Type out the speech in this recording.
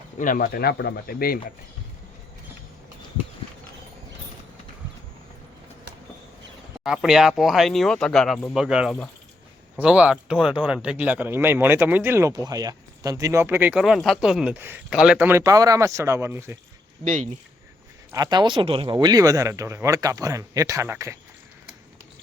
એના માટે ને આપણા માટે, બે માટે. આપણી આ પોહાય નહીં હો તગારામાં બગારામાં. જોવા ઢોરે ઢોરે ઢેગલા કરે, એમાંય મને તો મુંદિલ ન પોહાય. ધંધીનું આપણે કંઈ કરવાનું થતો જ નથી. કાલે તમને પાવરામાં જ ચડાવવાનું છે બેયની. આ ત્યાં ઓછું ઢોરે, ઓલી વધારે ઢોરે, વડકા ભરે ને હેઠા નાખે.